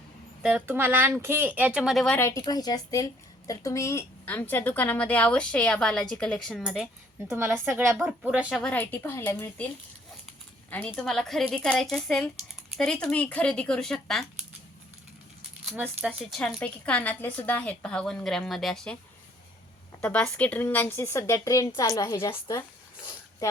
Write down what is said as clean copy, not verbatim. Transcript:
तर तुम्हाला आणखी याच्यामध्ये व्हरायटी पाहिजे असतील तर तुम्ही आमच्या दुकानामध्ये अवश्य या बालाजी कलेक्शनमध्ये. तुम्हाला सगळ्या भरपूर अशा व्हरायटी पाहायला मिळतील आणि तुम्हाला खरेदी करायची असेल तरी तुम्ही खरेदी करू शकता. मस्त असे छानपैकी कानातले सुद्धा आहेत पहा 1 ग्रॅममध्ये असे. आता बास्केट रिंगांची सध्या ट्रेंड चालू आहे जास्त.